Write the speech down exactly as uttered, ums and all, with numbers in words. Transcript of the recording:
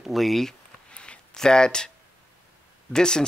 That this